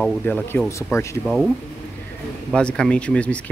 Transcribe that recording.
Baú dela aqui, ó, o suporte de baú. Basicamente o mesmo esquema.